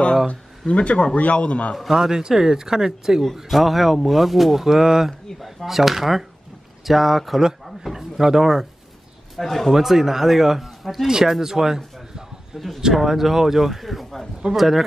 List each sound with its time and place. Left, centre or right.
0.3 s speech: left
1.8 s speech: centre
7.6 s a sound: centre
9.4 s speech: centre
9.7 s speech: centre
12.5 s speech: centre
12.9 s speech: centre